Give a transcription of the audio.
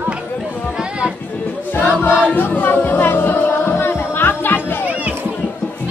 Ṣómólú.